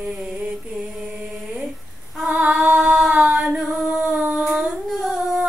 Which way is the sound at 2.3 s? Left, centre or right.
Right.